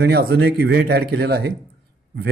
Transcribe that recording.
आणि अजून एक इव्हेंट ॲड केलेला आहे.